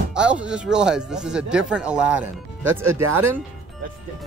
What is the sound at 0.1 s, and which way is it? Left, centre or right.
Speech, centre.